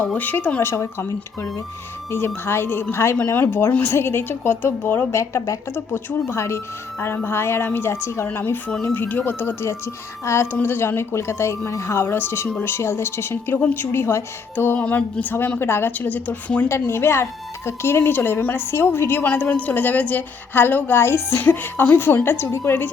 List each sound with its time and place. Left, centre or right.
0.0 s a woman's voice: left
0.6 s a woman's voice: left
16.6 s a woman's voice: left